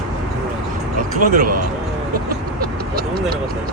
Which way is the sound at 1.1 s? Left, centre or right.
Right.